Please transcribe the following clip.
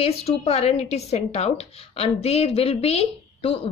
Case 2 power n, it is sent out, and there will be two.